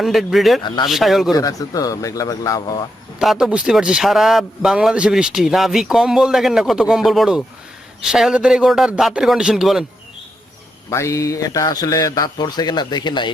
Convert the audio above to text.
100 ব্রিডের সাহিওয়াল গরু। আছে তো মেঘলা মেঘলা আবহাওয়া। তা তো বুঝতে পারছি, সারা বাংলাদেশে বৃষ্টি। নাভি কম্বল দেখেন না কত কম্বল বড়। সাহিওয়াল জাতের এই গরুটার দাঁতের কন্ডিশন কি বলেন? ভাই এটা আসলে দাঁত পড়ছে কিনা দেখি নাই।